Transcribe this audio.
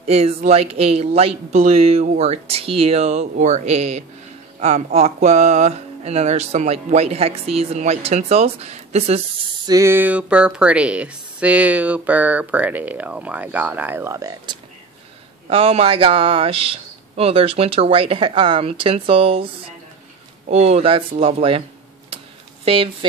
Is like a light blue or a teal or a aqua, and then there's some like white hexies and white tinsels. This is super pretty, super pretty. Oh my god, I love it. Oh my gosh. Oh, there's winter white tinsels. Oh, that's lovely. Fave.